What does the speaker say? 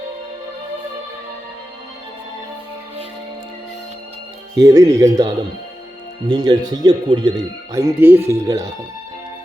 எது நிகழ்ந்தாலும் நீங்கள் செய்யக்கூடியது ஐந்தே செயல்களாகும்.